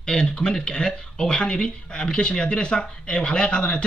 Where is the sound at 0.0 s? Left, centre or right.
Left.